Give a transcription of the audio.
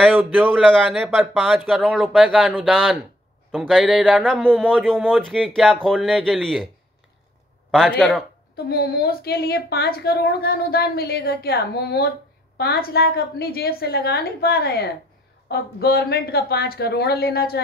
नए उद्योग लगाने पर 5 करोड़ रुपए का अनुदान। तुम कह रही रहा ना मोमोज उमोज की क्या खोलने के लिए 5 करोड़। तो मोमोज के लिए 5 करोड़ का अनुदान मिलेगा क्या? मोमोज 5 लाख अपनी जेब से लगा नहीं पा रहे हैं और गवर्नमेंट का 5 करोड़ लेना चाहिए।